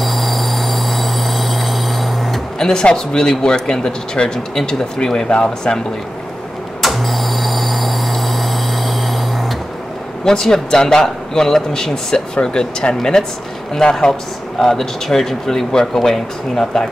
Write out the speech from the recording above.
And this helps really work in the detergent into the three-way valve assembly. Once you have done that, you want to let the machine sit for a good 10 minutes, and that helps the detergent really work away and clean up that